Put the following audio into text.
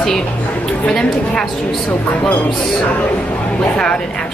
See, for them to cast you so close without an actual